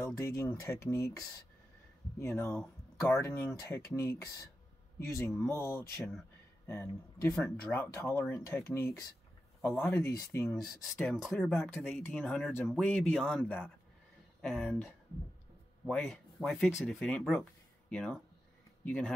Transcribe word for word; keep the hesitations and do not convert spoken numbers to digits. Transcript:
Digging techniques, you know, gardening techniques, using mulch and, and different drought tolerant techniques. A lot of these things stem clear back to the eighteen hundreds and way beyond that. And why, why fix it if it ain't broke? You know, you can have